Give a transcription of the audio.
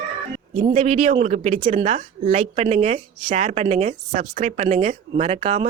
இந்த வீடியோ உங்களுக்கு பிடிச்சிருந்தா லைக் பண்ணுங்கள், ஷேர் பண்ணுங்கள், சப்ஸ்கிரைப் பண்ணுங்கள். மறக்காமல்.